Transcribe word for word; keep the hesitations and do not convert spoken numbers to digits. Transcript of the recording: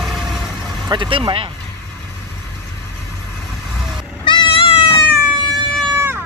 เขาจะตื้มไหมอ่ะ